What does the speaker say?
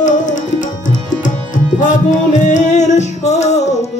ফাগুনের সব।